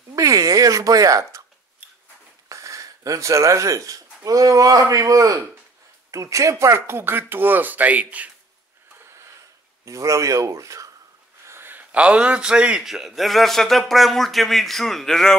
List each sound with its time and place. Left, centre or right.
0.1 s a sound: right
2.5 s speech: right
6.5 s speech: right
9.8 s speech: right
11.4 s a sound: right
11.7 s a man's voice: right
12.8 s speech: centre